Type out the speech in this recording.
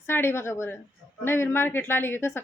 साडी बघा बरं, नवीन मार्केटला आली की कसं.